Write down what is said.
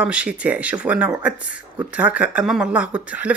ماشي تاعي. شوفوا أنا وعدت قلت هكا امام الله، قلت حلفت.